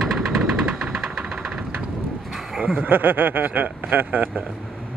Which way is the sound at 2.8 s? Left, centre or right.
Right.